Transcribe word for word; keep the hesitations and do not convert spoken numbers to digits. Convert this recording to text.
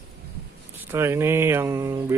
Setelah ini yang